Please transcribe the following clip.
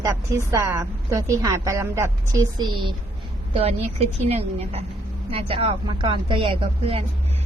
ดับที่3ตัวที่หายไปลำดับที่4ตัวนี้คือที่1นะคะ น่าจะออกมาก่อนตัวใหญ่กว่าเพื่อน